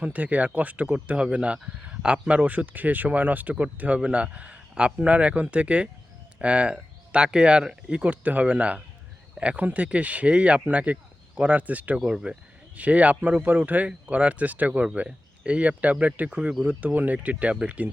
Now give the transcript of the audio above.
এখন থেকে আর কষ্ট করতে হবে না, আপনার ওষুধ খেয়ে সময় নষ্ট করতে হবে না, আপনার এখন থেকে তাকে আর করতে হবে না। এখন থেকে সেই আপনাকে করার চেষ্টা করবে, সেই আপনার উপর উঠে করার চেষ্টা করবে। এই ট্যাবলেটটি খুবই গুরুত্বপূর্ণ একটি ট্যাবলেট কিন্তু।